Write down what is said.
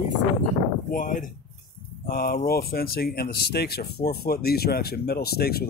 3 foot wide row of fencing, and the stakes are 4 foot. These are actually metal stakes with